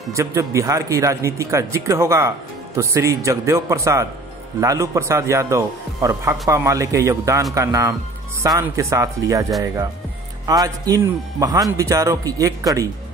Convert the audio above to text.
जब जब बिहार की राजनीति का जिक्र होगा तो श्री जगदेव प्रसाद, लालू प्रसाद यादव और भाकपा माले के योगदान का नाम शान के साथ लिया जाएगा। आज इन महान विचारों की एक कड़ी।